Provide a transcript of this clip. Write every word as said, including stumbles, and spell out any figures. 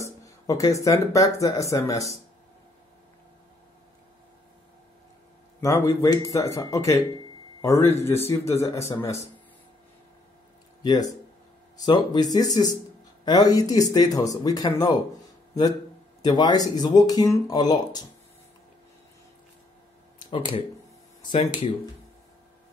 Okay, send back the S M S. Now we wait the, okay, already received the S M S. Yes. So with this is L E D status, we can know the device is working or not. Okay, thank you.